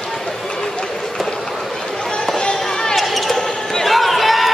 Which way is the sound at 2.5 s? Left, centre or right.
Centre.